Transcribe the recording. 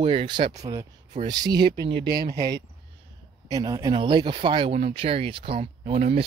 Except for a C-hip in your damn head and a lake of fire when them chariots come and when the